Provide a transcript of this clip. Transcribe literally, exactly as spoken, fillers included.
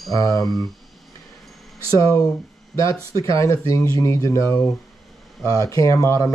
Um, so that's the kind of things you need to know. Uh, cam auto.